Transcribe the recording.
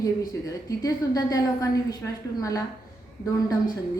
BJP स्वीकारलं. तिथेसुद्धा त्या लोकांनी विश्वास ठेवून मला दोन टर्म संधी.